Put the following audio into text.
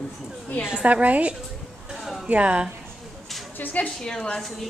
Yeah. Is that right? Yeah. Just got cheer last week.